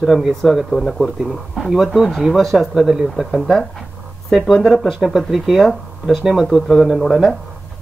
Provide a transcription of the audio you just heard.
ಪರಶುರಾಮ್ಗೆ ಸ್ವಾಗತವನ್ನು ಕೋರ್ತೀನಿ. ಇವತ್ತು ಜೀವಶಾಸ್ತ್ರದಲ್ಲಿರ್ತಕ್ಕಂಥ ಸೆಟ್ 1ರ ಪ್ರಶ್ನೆ ಪತ್ರಿಕೆಯ ಪ್ರಶ್ನೆ ಮತ್ತು ಉತ್ತರಗಳನ್ನು ನೋಡೋಣ.